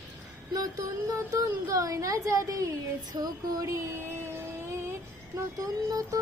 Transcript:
নতুন নতুন গয়না যা দিয়েছো গড়িয়ে, নতুন নতুন।